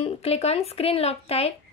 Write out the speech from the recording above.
Click on screen lock type.